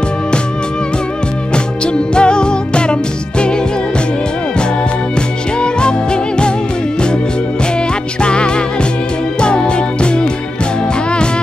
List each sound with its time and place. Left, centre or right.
1.5 s music: left
5.1 s music: left
8.2 s music: left